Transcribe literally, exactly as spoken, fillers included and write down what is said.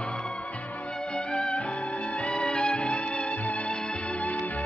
(no speech)